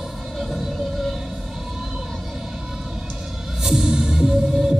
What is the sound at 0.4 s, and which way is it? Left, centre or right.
Music, centre.